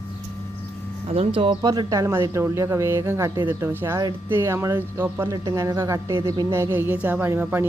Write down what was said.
അതുകൊണ്ട് ചോപ്പറിലിട്ടാലും മതി കേട്ടോ, ഉള്ളിയൊക്കെ വേഗം കട്ട് ചെയ്തിട്ട്. പക്ഷേ ആ എടുത്ത് നമ്മൾ ചോപ്പറിലിട്ട് ഇങ്ങനെയൊക്കെ കട്ട് ചെയ്ത് പിന്നെ കഴുകി വെച്ചാൽ പണി.